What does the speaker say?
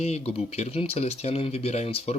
Jego był pierwszym Celestianem, wybierając formę.